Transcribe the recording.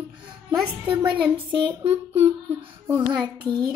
मस्त मलम से ओ हाथी।